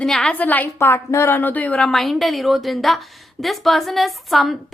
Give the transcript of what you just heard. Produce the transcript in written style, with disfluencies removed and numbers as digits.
As a life partner ಅನ್ನೋದು ಇವರ ಮೈಂಡಲ್ಲಿ ಇರೋದ್ರಿಂದ this person is some.